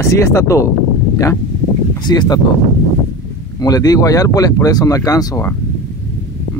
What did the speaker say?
Así está todo, ¿ya? Así está todo. Como les digo, hay árboles, por eso no alcanzo a.